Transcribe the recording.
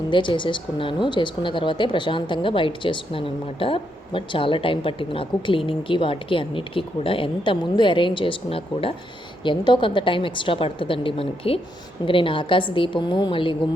ముందే చేసేసుకున్నాను. చేసుకున్న తర్వాతే ప్రశాంతంగా బయట చేసుకున్నాను అనమాట. బట్ చాలా టైం పట్టింది నాకు క్లీనింగ్కి వాటికి అన్నిటికీ కూడా. ఎంత ముందు అరేంజ్ చేసుకున్నా కూడా ఎంతో కొంత టైం ఎక్స్ట్రా పడుతుందండి మనకి. ఇంకా నేను ఆకాశ దీపము మళ్ళీ.